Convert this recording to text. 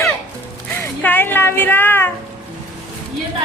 Kain labira.